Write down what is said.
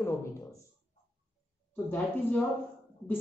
Kilometers. So that is your.